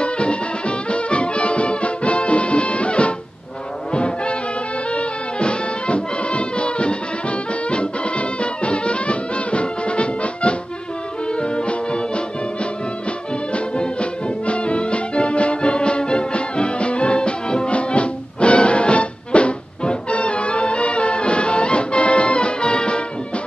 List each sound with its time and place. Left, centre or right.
0.0 s music: left
3.9 s brass instrument: left
4.9 s music: left
13.5 s music: left